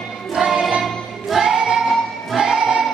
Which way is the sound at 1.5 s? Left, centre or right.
Centre.